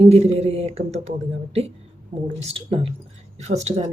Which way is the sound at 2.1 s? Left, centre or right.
Right.